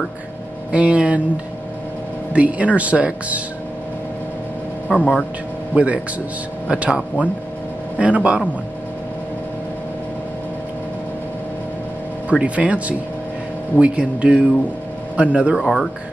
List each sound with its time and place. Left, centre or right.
0.7 s speech: right
4.9 s speech: left
5.7 s speech: right
8.0 s speech: right
12.3 s speech: right
15.5 s speech: centre